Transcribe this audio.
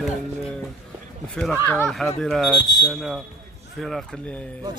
الفرق الحاضرة هذه السنة فرق اللي.